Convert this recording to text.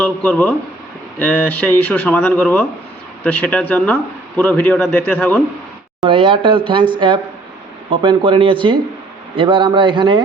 Solve করব, সেই issue সমাধান করব। তো সেটার জন্য পুরো ভিডিওটা দেখতে থাকুন। আমরা Airtel thanks app open করে নিয়েছি। এবার আমরা এখানে।